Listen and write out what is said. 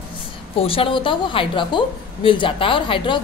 पोषण होता है वो हाइड्रा को मिल जाता है और हाइड्रा।